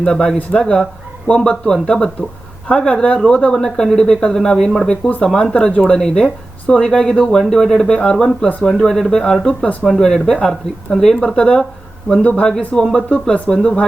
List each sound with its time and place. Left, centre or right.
0.0 s speech: centre
1.5 s speech: centre
3.5 s speech: centre; by 12.5 s left
12.5 s speech: centre